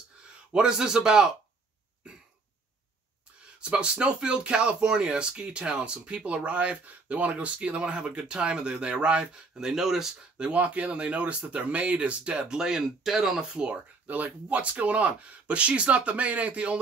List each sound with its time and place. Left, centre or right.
0.5 s speech: centre
3.7 s speech: centre
10.3 s speech: right
14.0 s speech: right